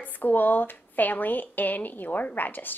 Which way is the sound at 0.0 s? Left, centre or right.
Left.